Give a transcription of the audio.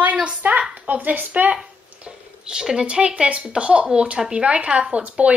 Final step of this bit, just going to take this with the hot water, be very careful, it's boiling.